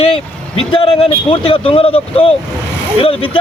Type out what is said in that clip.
విద్యారంగాన్ని పూర్తిగా తుంగలో దొక్కుతూ ఈరోజు విద్యా.